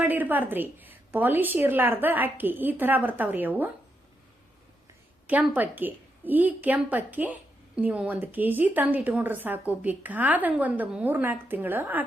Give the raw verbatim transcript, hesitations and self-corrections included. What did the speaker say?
ಮಾಡಿರ್ಬಾರ್ದ್ರಿ. Polish ಇರ್ಲಾರ್ದ ಅಕ್ಕಿ ಈ ಥರ ಬರ್ತಾವ್ರಿ ಅವು ಕೆಂಪಕ್ಕಿ. ಈ ಕೆಂಪಕ್ಕಿ ನೀವು ಒಂದು ಕೆ ಜಿ ತಂದು ಇಟ್ಕೊಂಡ್ರೆ ಸಾಕು, ಬೇಕಾದಂಗೆ ಒಂದು ಮೂರು ನಾಲ್ಕು ತಿಂಗಳು.